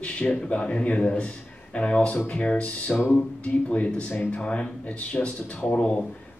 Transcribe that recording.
shit about any of this, and I also care so deeply at the same time. It's just a total